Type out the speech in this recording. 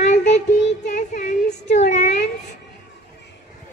All the teachers and students.